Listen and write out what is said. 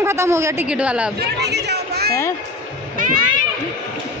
खत्म हो गया टिकट वाला अब। हैं?